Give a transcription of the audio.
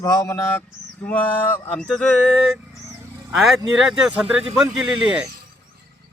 भाव म्हणा किंवा आमचं जे आयात निर्यात जे संत्र्याची बंद केलेली आहे.